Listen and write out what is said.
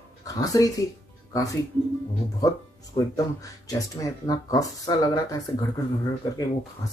खांस रही थी काफ़ी, वो बहुत उसको एकदम चेस्ट में इतना कफ सा लग रहा था, ऐसे गड़गड़ गड़गड़ करके वो खांस।